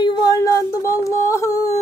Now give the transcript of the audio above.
Yuvarlandım Allah'ım.